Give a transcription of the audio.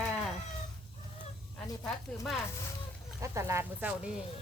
อันนี้ผักซื้อมา ก็ตลาดมื้อเช้านี่